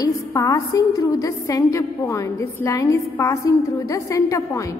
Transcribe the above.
Is passing through the center point. This line is passing through the center point.